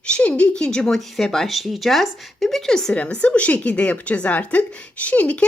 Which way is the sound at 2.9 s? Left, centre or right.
Centre.